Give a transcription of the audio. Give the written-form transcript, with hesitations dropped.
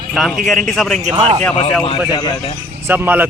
काम की गारंटी सब रहेंगे, मार के बस या उठ बस सब मालक.